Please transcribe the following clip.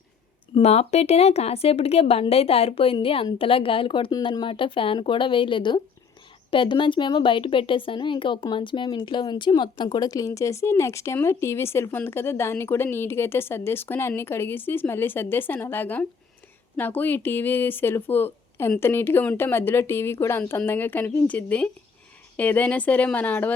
MOP పెట్టినా కాసేపటికే బండ అయితే ఆరిపోయింది. అంతలా గాలి కొడుతుందన్నమాట. ఫ్యాన్ కూడా వేయలేదు. పెద్ద మంచమేమో బయట పెట్టేశాను. ఇంకా ఒక మంచం ఏమో ఇంట్లో ఉంచి మొత్తం కూడా క్లీన్ చేసి నెక్స్ట్ ఏమో టీవీ సెల్ఫ్ ఉంది కదా, దాన్ని కూడా నీట్గా అయితే సర్దేసుకొని అన్నీ కడిగేసి మళ్ళీ సర్దేశాను. అలాగా నాకు ఈ టీవీ సెల్ఫ్ ఎంత నీట్గా ఉంటే మధ్యలో టీవీ కూడా అంత అందంగా కనిపించిద్ది. ఏదైనా సరే మన ఆడవాళ్ళు.